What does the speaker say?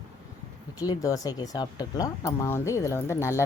இட்லி தோசைக்கு சாப்பிட்டுக்கலாம். நம்ம வந்து இதில் வந்து நல்ல.